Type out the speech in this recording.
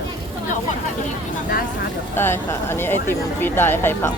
ได้ค่ะ ได้ค่ะ อันนี้ไอติม freeze dry ไข่ผำ